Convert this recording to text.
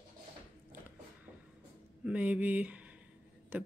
Maybe the